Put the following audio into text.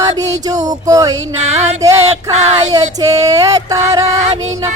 બીજું કોઈ ના દેખાય છે, તારા વિના.